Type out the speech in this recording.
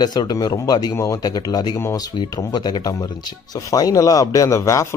டெசர்ட்டுமே ரொம்ப அதிகமாகவும் திகட்டல, அதிகமாகவும் ஸ்வீட், ரொம்ப திகட்டாமல் இருந்துச்சு. ஸோ ஃபைனலாக அப்படியே அந்த வேஃபில்.